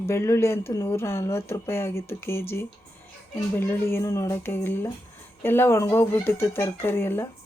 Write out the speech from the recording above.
ಬೆಳ್ಳುಳ್ಳಿ ಅಂತೂ 140 ರೂಪಾಯಿ ಆಗಿತ್ತು ಕೆಜಿ. ಇನ್ನು ಬೆಳ್ಳುಳ್ಳಿ ಏನೂ ನೋಡೋಕ್ಕೆ ಆಗಿರಲಿಲ್ಲ, ಎಲ್ಲ ಒಣಗೋಗ್ಬಿಟ್ಟಿತ್ತು ತರಕಾರಿ ಎಲ್ಲ.